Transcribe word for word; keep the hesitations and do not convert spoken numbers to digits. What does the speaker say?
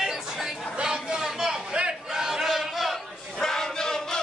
Round them up! Round them up! Round them up!